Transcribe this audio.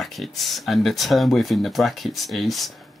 Brackets, and the term within the brackets is